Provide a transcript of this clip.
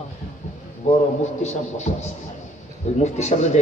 বড় মুফতি সাহেব বসা আছে, ওই মুফতি সাহেব।